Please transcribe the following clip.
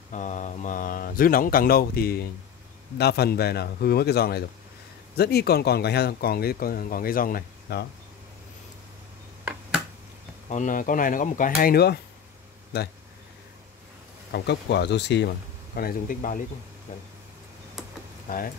Mà giữ nóng càng lâu thì đa phần về là hư mất cái giòn này rồi. Rất ít còn cái giòn này đó. Còn con này nó có một cái hay nữa. Đây, cao cấp của Joshi mà. Con này dung tích 3 lít. Đây. Đấy.